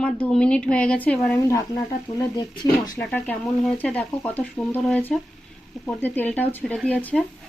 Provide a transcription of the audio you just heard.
আমার 2 মিনিট হয়ে গেছে। এবার আমি ঢাকনাটা তুলে দেখছি মশলাটা কেমন হয়েছে। দেখো কত সুন্দর হয়েছে, উপর দিয়ে তেলটাও ছেড়ে দিয়েছে।